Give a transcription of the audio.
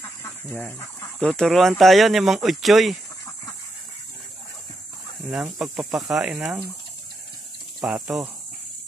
Yan. Tuturuan tayo ni Mang Uchoy ng pagpapakain ng pato.